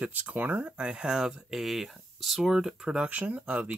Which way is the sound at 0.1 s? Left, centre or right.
Right.